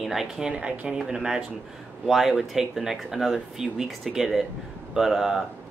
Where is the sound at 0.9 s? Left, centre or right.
Centre.